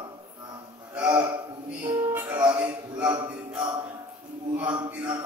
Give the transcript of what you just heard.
Nah, ada bumi, ada langit, bulan, bintang, tumbuhan, binatang.